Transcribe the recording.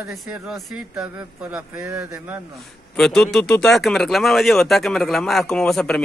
Decir Rosita, ve por la pedida de mano. Pero tú estabas que me reclamaba, Diego, estabas que me reclamabas, ¿cómo vas a permitir?